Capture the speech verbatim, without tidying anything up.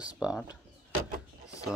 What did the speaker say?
Part.